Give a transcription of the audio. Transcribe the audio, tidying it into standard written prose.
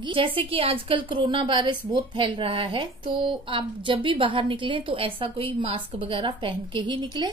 जैसे कि आजकल कोरोना वायरस बहुत फैल रहा है, तो आप जब भी बाहर निकलें तो ऐसा कोई मास्क वगैरह पहन के ही निकलें।